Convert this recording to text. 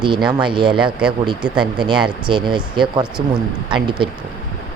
പുതിന മല്ലിയില ഒക്കെ കൂടിയിട്ട് തനിത്തനിയെ അരച്ചതിന് വെച്ച് കുറച്ച് അണ്ടിപ്പരിപ്പും.